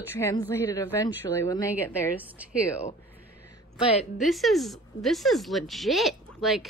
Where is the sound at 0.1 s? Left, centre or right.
Centre.